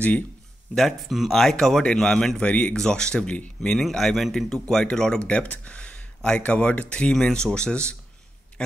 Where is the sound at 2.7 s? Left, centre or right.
Centre.